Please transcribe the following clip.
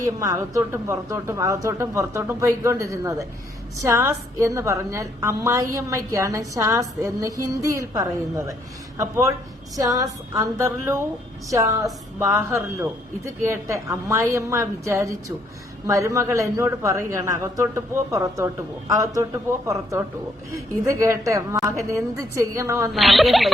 അമ്മായിയമ്മ അകത്തോട്ടും പുറത്തോട്ടും അകത്തോട്ടും പുറത്തോട്ടും പോയിക്കൊണ്ടിരുന്നത്. ശാസ് എന്ന് പറഞ്ഞാൽ അമ്മായിയമ്മയ്ക്കാണ് ശാസ് എന്ന് ഹിന്ദിയിൽ പറയുന്നത്. അപ്പോൾ ശാസ് അന്തർലോ ശാസ് ബാഹർലോ. ഇത് കേട്ട് അമ്മായിയമ്മ വിചാരിച്ചു, മരുമകൾ എന്നോട് പറയുകയാണ് അകത്തോട്ട് പോ പുറത്തോട്ട് പോ, അകത്തോട്ട് പോ പുറത്തോട്ട് പോ. ഇത് കേട്ട് മകൻ എന്ത് ചെയ്യണമെന്ന് അറിയാൻ.